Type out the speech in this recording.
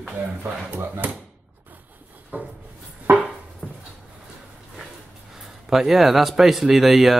There and tighten it all up now. But yeah, that's basically the